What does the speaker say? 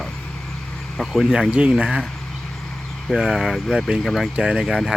พระคุณอย่างยิ่งนะฮะ เพื่อได้เป็นกำลังใจในการถ่าย